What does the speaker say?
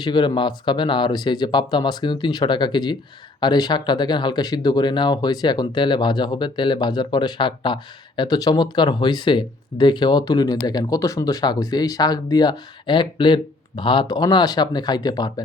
বেশি করে মাছ খাবেন। আর হচ্ছে এই যে পাবদা মাছ কিন্তু 300 টাকা কেজি। আর এই শাকটা দেখেন হালকা সিদ্ধ করে নেওয়া হয়েছে, এখন তেলে ভাজা হবে। তেলে ভাজার পরে শাকটা এত চমৎকার হয়েছে দেখে অতুলনীয়। দেখেন কত সুন্দর শাক হয়েছে। এই শাক দিয়া এক প্লেট ভাত অনায়াসে আপনি খাইতে পারবেন।